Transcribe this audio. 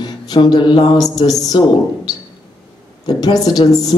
from the last assault. The president.